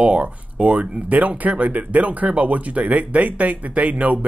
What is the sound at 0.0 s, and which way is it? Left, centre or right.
Speech, right.